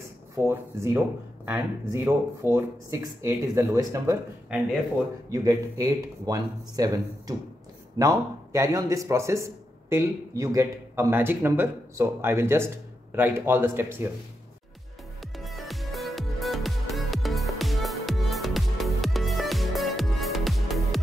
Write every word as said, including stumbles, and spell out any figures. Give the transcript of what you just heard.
four zero and zero four six eight is the lowest number, and therefore you get eight one seven two. Now carry on this process till you get a magic number. So I will just write all the steps here.